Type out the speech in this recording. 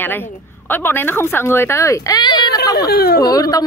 Đây. Ôi bọn này nó không sợ người ta ơi. Ê, nó tông. Ôi, tông.